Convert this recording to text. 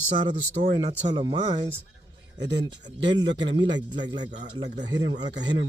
Side of the story, and I tell them mine, and then they're looking at me like a hidden.